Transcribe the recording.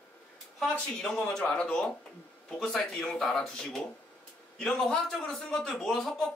화학식 이런 것만 좀 알아도, 보크사이트 이런 것도 알아두시고, 이런 거 화학적으로 쓴 것들 뭐로 섞어.